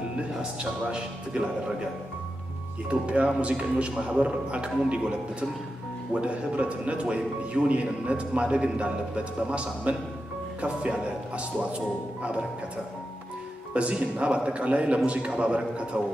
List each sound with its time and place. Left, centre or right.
0.4 s speech: right
2.9 s speech: right
6.2 s speech: right
13.7 s speech: right